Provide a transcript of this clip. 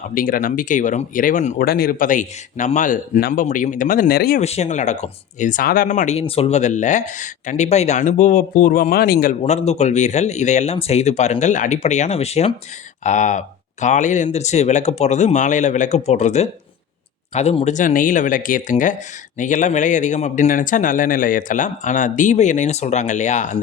அப்படிங்கிற நம்பிக்கை வரும். இறைவன் உடன் இருப்பதை நம்மால் நம்ப முடியும். இந்த மாதிரி நிறைய விஷயங்கள் நடக்கும். இது சாதாரணமாக அடியேன் சொல்வதல்ல. கண்டிப்பாக இது அனுபவபூர்வமாக நீங்கள் உணர்ந்து கொள்வீர்கள். இதையெல்லாம் செய்து பாருங்கள். அடிப்படையான விஷயம், காலையில் எழுந்திரிச்சு விளக்கு போடுறது, மாலையில் விளக்கு போடுறது. அது முடிஞ்சால் நெய்யில் விளக்கு ஏற்றுங்க. நெய்யெல்லாம் விலை அதிகம் அப்படின்னு நினச்சா நல்லெண்ணெயில் ஏற்றலாம். ஆனால் தீப எண்ணெய்னு சொல்கிறாங்க இல்லையா, அந்த